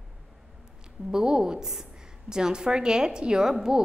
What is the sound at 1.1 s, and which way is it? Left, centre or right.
A woman's voice, centre.